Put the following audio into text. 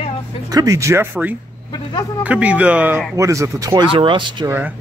Could be Geoffrey. But it doesn't have Could be the, what is it, the Toys R Us giraffe.